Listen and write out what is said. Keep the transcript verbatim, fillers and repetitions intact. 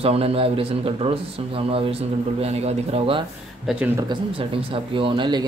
Sound and vibration control, system sound vibration control पे आने के बाद दिख रहा होगा touch intercom settings आपकी ऑन है, लेकिन।